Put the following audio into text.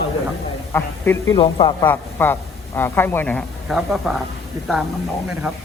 อ่ะพี่หลวงฝากค่ายมวยหน่อยฮะ ครับก็ฝากติดตามน้องๆด้วยนะครับ